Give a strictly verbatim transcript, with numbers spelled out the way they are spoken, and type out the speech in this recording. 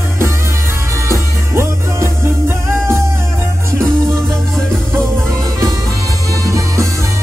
What does it matter to a lovesick boy?